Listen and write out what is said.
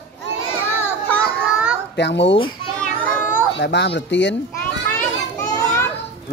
លើពិភពលោក ទាំងមូល ទាំងមូល ដែលបានប្រទាន ដែលបានប្រទាន។